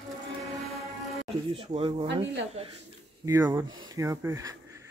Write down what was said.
तो जी हुआ है नीरावन यहाँ पे।